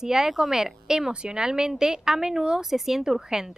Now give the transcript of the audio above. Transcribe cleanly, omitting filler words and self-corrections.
De comer emocionalmente a menudo se siente urgente.